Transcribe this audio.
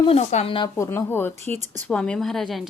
मनोकामना पूर्ण होत हीच स्वामी महाराजांच्या.